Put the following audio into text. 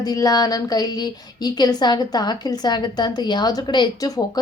ನನ್ನ ಕೈಲಿ ಈ ಕೆಲಸ ಆಗುತ್ತಾ, ಆ ಕೆಲಸ ಆಗುತ್ತಾ ಅಂತ ಯಾವುದ್ರ ಕಡೆ ಹೆಚ್ಚು ಫೋಕಸ್.